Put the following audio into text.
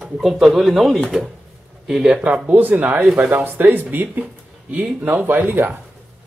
O computador ele não liga. Ele é para buzinar, ele vai dar uns 3 bip e não vai ligar.